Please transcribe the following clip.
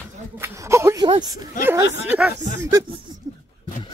Oh, yes, yes, yes, yes.